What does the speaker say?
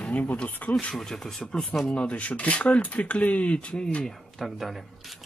Не буду скручивать это все. Плюс нам надо еще декаль приклеить и так далее.